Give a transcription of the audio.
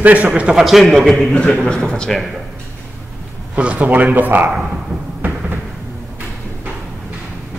Stesso che sto facendo che mi dice cosa sto facendo, cosa sto volendo fare.